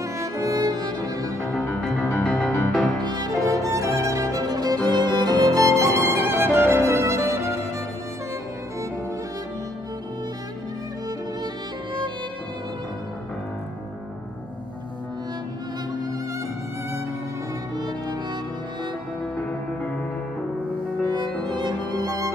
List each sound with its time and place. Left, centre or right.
0.0 s cello: right
2.0 s music: left
3.0 s music: right
4.3 s violin: right
4.9 s music: right
5.4 s violin: right
17.7 s music: right
19.3 s music: centre
21.5 s violin: right